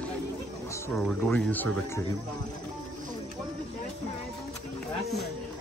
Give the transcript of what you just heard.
So we're going inside the cave.